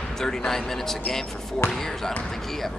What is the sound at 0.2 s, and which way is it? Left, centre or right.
Speech, centre.